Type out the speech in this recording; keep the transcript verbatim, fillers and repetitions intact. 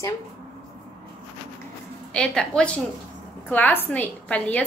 Это очень классный, полезный.